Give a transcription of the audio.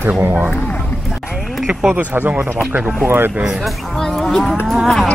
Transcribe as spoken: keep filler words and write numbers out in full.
대공원. 킥보드 자전거 다 밖에 놓고 가야 돼. 아, 여기 놓고.